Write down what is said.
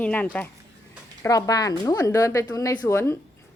นี่นั่นไป รอบบ้านนู่นเดินไปตรงในสวน